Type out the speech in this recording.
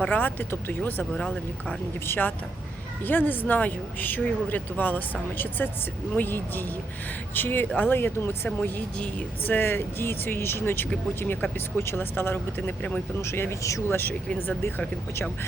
Апарати, тобто його забирали в лікарню. Дівчата, я не знаю, що його врятувало саме, чи це мої дії, але я думаю, це мої дії, це дії цієї жіночки, потім, яка підскочила, стала робити непрямий, тому що я відчула, що як він задихав, він почав.